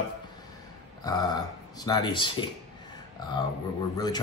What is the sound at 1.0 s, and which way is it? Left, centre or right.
Speech, centre.